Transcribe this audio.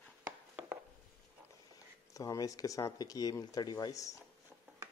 तो हमें इसके साथ एक ये मिलता है डिवाइस।